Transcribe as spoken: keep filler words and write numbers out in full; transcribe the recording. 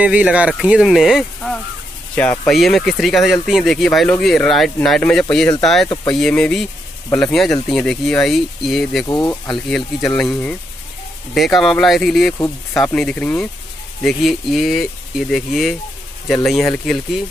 भी लगा रखी है तुमने। हाँ। अच्छा, पहिए में किस तरीका से जलती हैं देखिए भाई लोग, ये राइट नाइट में जब पहिए चलता है तो पहिए में भी बल्फियाँ जलती हैं। देखिए भाई ये देखो हल्की हल्की जल रही हैं। डे का मामला है इसीलिए खूब साफ नहीं दिख रही हैं। देखिए ये ये देखिए जल रही हैं हल्की हल्की।